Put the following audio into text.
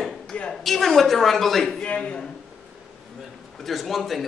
Even with their unbelief. Yeah. But there's one thing that